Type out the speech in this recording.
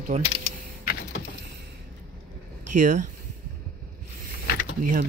One. Here we have.